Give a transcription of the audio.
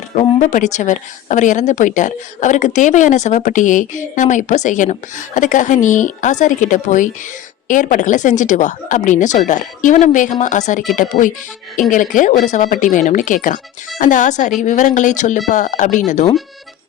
ரொம்ப படித்தவர், அவர் இறந்து போயிட்டார். அவருக்கு தேவையான சவப்பெட்டியை நாம இப்போ செய்யணும். அதுக்காக நீ ஆசாரி கிட்ட போய் ஏற்பாடுகளை செஞ்சுட்டு வா அப்படின்னு சொல்றார். இவனும் வேகமா ஆசாரி கிட்ட போய் எங்களுக்கு ஒரு சவப்பெட்டி வேணும்னு கேட்குறான். அந்த ஆசாரி விவரங்களை சொல்லுப்பா அப்படின்னதும்,